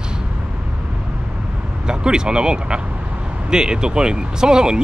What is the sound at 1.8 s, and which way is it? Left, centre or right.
Speech, right.